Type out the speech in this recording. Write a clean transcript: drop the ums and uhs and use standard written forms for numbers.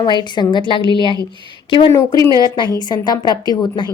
वाईट संगत लागलेली आहे किंवा नोकरी मिळत नाही, संतान प्राप्ती होत नाही.